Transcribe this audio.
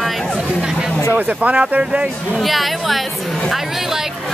So is it fun out there today? Yeah, it was. I really like